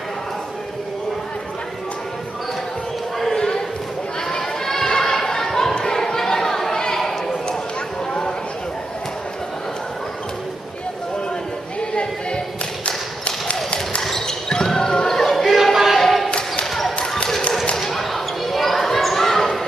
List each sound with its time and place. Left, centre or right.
3.3 s a sound: left
4.8 s basketball bounce: left
6.0 s chatter: centre
11.9 s a sound: left
14.2 s basketball bounce: left
15.1 s music: centre
15.5 s a sound: centre
16.0 s basketball bounce: centre
16.3 s basketball bounce: left
17.7 s basketball bounce: centre